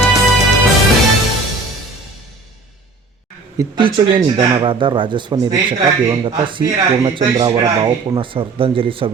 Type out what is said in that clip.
ಇತ್ತೀಚೆಗೆ ನಿಧನರಾದ ರಾಜಸ್ವ ನಿರೀಕ್ಷಕ ದಿವಂಗತ ಸಿ. ಪೂರ್ಣಚಂದ್ರ ಅವರ ಭಾವಪೂರ್ಣ ಶ್ರದ್ಧಾಂಜಲಿ ಸಭೆ.